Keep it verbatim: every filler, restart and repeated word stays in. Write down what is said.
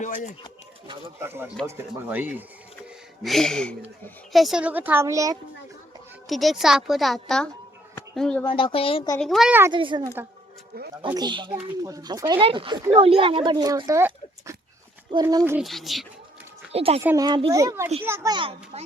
बघ ते- बघ भाई. हे सगळे लोक थांबले आहेत. तिथे एक साप होता. आता मी तुम्हाला दाखवले, कारण की मला आता दिसत नव्हता. ओके, हमको इधर स्लोली आना पड़ना होता है, वरना हम गिर जाते हैं. तो जैसे मैं अभी गिर।